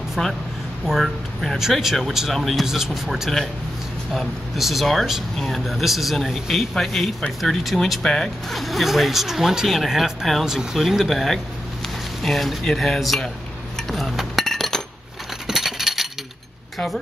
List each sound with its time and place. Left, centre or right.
0.2 s speech: centre
0.8 s speech: centre
13.8 s clink: centre
15.4 s patter: centre